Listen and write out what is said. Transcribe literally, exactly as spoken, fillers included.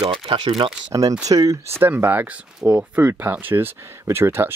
Cashew nuts, and then two stem bags or food pouches, which are attached.